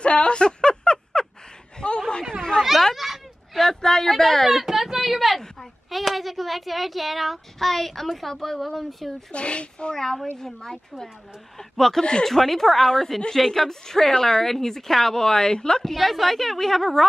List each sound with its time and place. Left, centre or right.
0.0 s a sound: left
2.8 s a sound: centre
4.5 s a sound: centre
5.9 s child singing: centre
7.5 s speech: centre
9.3 s speech: left
9.9 s a woman's voice: centre
12.0 s speech: left
12.3 s a woman's voice: centre
15.9 s speech: centre